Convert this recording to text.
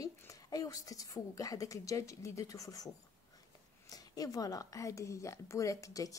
ايوا وستت فوق كاع هذاك الدجاج اللي درتو في ال four. Et voilà، هذه هي البوراك جا.